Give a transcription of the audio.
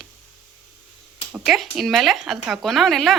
Okay, ಇನ್ಮೇಲೆ ಅದಕ್ಕೆ ಹಾಕೋಣ ಅವನ್ನೆಲ್ಲ.